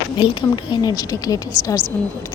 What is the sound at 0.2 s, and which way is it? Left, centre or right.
A woman's voice, centre.